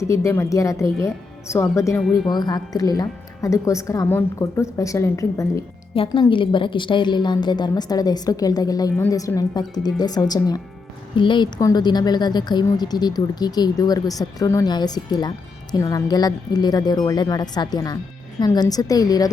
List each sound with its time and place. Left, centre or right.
0.0 s a woman's voice: centre